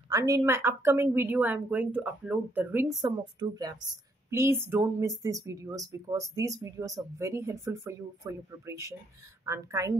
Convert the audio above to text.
And in my upcoming video, I am going to upload the ring sum of two graphs. Please don't miss these videos because these videos are very helpful for you for your preparation. And kindly